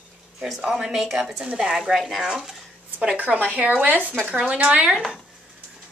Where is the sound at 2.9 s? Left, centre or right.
Right.